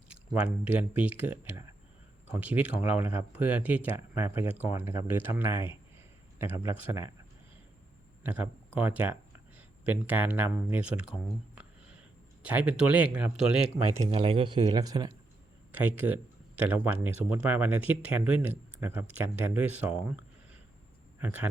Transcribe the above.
วันเดือนปีเกิดนี่แหละ ของชีวิตของเรานะครับ เพื่อที่จะมาพยากรณ์นะครับ หรือทำนาย นะครับลักษณะ นะครับ ก็จะ เป็นการนำในส่วนของ ใช้เป็นตัวเลขนะครับ ตัวเลขหมายถึงอะไรก็คือลักษณะ ใครเกิดแต่ละวันเนี่ยสมมติว่าวันอาทิตย์แทนด้วย1นะครับจันทร์แทนด้วย2อังคาร